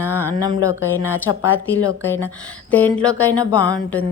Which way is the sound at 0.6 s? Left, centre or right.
Left.